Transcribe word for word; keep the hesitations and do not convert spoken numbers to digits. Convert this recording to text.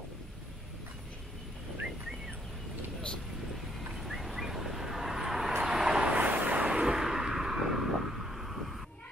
(no speech)